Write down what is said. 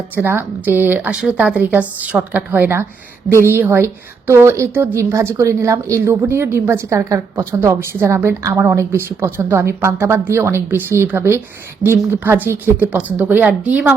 যাচ্ছে না যে আসলে তাড়াতাড়ি কাজ শর্টকাট হয় না, দেরি হয়। তো এই তো ডিম ভাজি করে নিলাম। এই লোভনীয় ডিম ভাজি কার কার পছন্দ অবশ্যই জানাবেন। আমার অনেক বেশি পছন্দ। আমি পান্তা ভাত দিয়ে অনেক বেশি এইভাবে ডিম ভাজি খেতে পছন্দ করি। আর ডিম